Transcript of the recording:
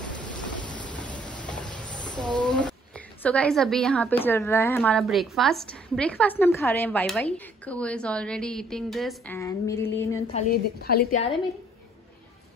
So guys अभी यहाँ पे चल रहा है हमारा ब्रेकफास्ट। ब्रेकफास्ट में हम खा रहे हैं Y Y. Kubo is already eating this and मेरे लिए इन्होंने थाली तैयार है मेरी।